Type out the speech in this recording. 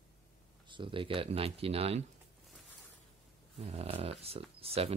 So they get 99. So 7.